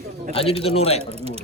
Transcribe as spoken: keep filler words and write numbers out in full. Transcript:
അഞ്ഞൂറ്റി തൊണ്ണൂറ്.